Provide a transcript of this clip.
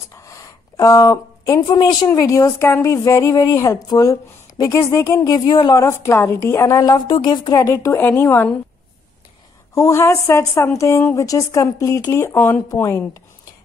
Information videos can be very, very helpful because they can give you a lot of clarity, and I love to give credit to anyone who has said something which is completely on point.